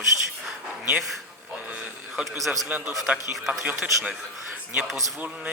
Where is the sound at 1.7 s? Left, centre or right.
Right.